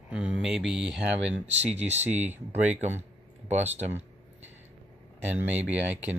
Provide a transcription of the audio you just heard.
Maybe having CGC break them, bust them, and maybe I can